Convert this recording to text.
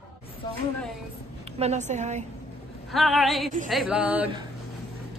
So nice. Mena, say hi. Hi. Hey vlog.